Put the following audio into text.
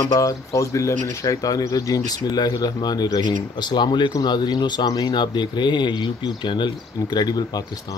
बाद फ़ौज़ बिल्लाहि मिनश्शैतानिर्रजीम, बिस्मिल्लाहिर्रहमानिर्रहीम। अस्सलाम वालेकुम नाज़रीन व सामीन, आप देख रहे हैं YouTube channel incredible Pakistan.